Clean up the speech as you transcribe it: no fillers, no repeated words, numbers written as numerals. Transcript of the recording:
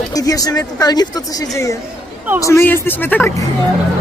Nie wierzymy totalnie w to, co się dzieje. Czy my jesteśmy tak?